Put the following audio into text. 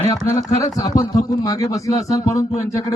आणि आपल्याला खरंच आपण थकून मागे बसला असाल, परंतु यांच्याकडे.